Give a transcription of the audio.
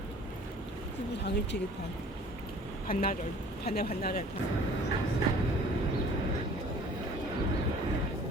두부 당일치기 편. 반나절, 반에 반나절 편.